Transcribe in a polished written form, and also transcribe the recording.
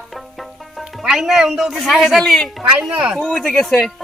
পাই না উন্দো। শাহেদ আলী। পাই না। ওই যে গেছে।